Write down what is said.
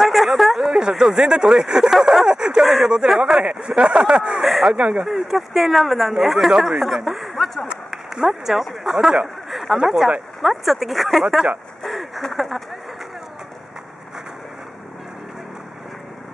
ちょっと全体取れ。去年今日取ってない、分からへん。あかんあかん。キャプテンラブなんで。キャプテンラブみたいな。マッチョ？マッチョ。あ、マッチョ。マッチョって聞こえた。マッチョ。